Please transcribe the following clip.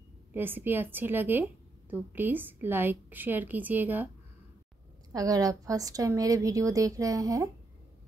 Recipe अच्छी लगे तो please like share कीजिएगा। अगर आप फर्स्ट टाइम मेरे वीडियो देख रहे हैं।